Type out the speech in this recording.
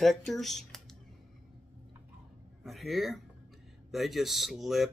Protectors right here, they just slip